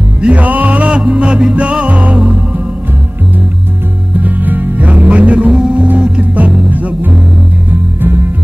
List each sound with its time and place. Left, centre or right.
0.2 s music: centre
4.2 s music: right